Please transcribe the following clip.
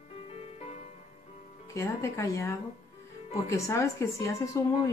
Quédate callado, porque sabes que si haces un movimiento